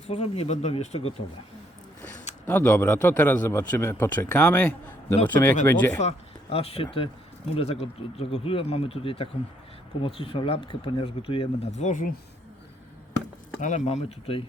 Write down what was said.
Otworzą, nie będą jeszcze gotowe. No dobra, to teraz zobaczymy, poczekamy. Zobaczymy, jaki No to trochę będzie. potrwa, aż się te mule zagotują. Mamy tutaj taką pomocniczą lampkę, ponieważ gotujemy na dworzu. Ale mamy tutaj.